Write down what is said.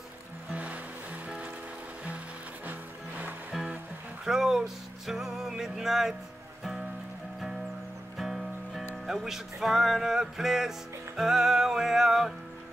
Close to midnight, and we should find a place, a way out.